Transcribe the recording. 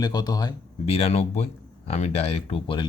কত হয়? 92। আমি ডাইরেক্ট উপরে।